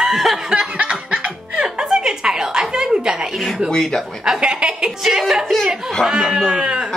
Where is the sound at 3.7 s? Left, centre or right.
Centre.